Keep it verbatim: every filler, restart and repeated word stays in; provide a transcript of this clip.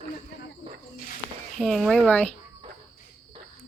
แห้งไวๆ